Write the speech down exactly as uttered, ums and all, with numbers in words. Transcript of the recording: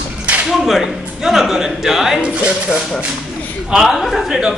Don't worry, you're not gonna die. I'm not afraid of.